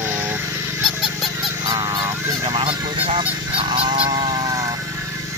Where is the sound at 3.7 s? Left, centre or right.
Right.